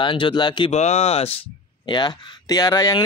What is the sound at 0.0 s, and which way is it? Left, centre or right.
Speech, left.